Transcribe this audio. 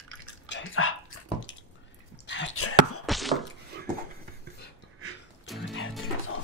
저희가 다이어트를 해서.